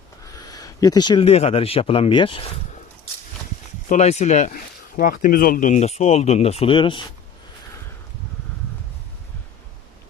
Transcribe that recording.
Yetişildiği kadar iş yapılan bir yer. Dolayısıyla vaktimiz olduğunda, su olduğunda suluyoruz.